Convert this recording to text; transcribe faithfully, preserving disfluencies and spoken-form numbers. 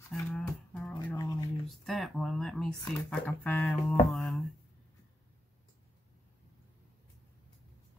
Uh, I really don't want to use that one. Let me see if I can find one.